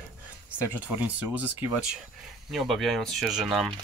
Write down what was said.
z tej przetwornicy uzyskiwać, nie obawiając się, że nam